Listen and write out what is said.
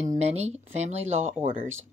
In many family law orders,